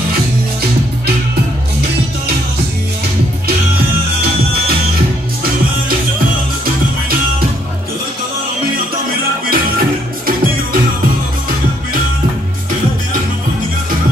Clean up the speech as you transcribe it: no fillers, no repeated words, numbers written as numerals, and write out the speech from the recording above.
(no speech)